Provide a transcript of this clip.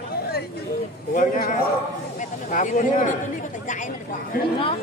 Cố gắng nhá. Bám luôn nhá.